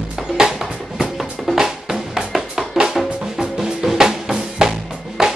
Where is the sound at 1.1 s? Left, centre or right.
Centre.